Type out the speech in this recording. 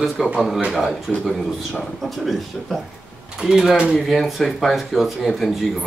Zyskał pan legalnie, czyli zgodnie z ustrzałem. Oczywiście, tak. Ile mniej więcej w pańskiej ocenie ten dzik